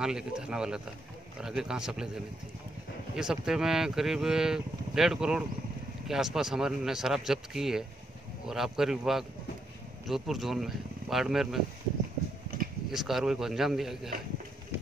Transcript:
लेके जाने वाला था और आगे कहाँ सप्लाई देनी थी। इस हफ्ते में करीब 1.5 करोड़ के आसपास हमारे ने शराब जब्त की है और आबकारी विभाग जोधपुर जोन में बाड़मेर में इस कार्रवाई को अंजाम दिया गया है।